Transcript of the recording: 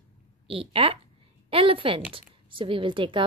E, A, elephant. So we will take out.